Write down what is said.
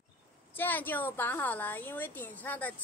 这样就绑好了，因为顶上的。